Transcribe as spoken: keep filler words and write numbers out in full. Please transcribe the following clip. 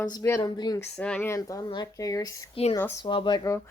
Zbieram blinksy, a nie tam na jakiegoś skina słabego.